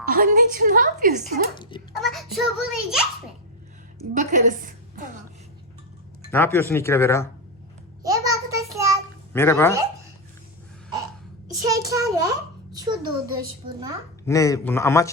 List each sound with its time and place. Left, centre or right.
0.0 s a sound: right
1.2 s a man's voice: centre
2.0 s music: centre
4.1 s a sound: centre
6.3 s speech: centre
8.0 s child singing: centre
9.3 s speech: centre
11.4 s a sound: centre
14.3 s a man's voice: centre